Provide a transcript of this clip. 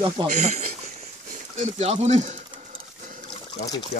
Biaux guangc, biaux bun ninh.